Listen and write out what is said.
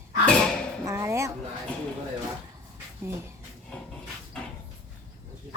นะคะมาแล้ว นี่